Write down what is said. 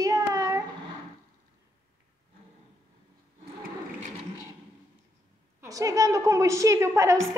Chegando combustível para os